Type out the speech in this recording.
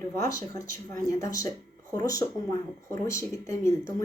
Харчування, давши хорошу омегу, хороші вітаміни. Тому